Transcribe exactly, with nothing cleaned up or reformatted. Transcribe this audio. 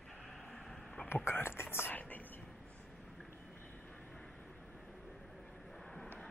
Pa po kartici. Kartici.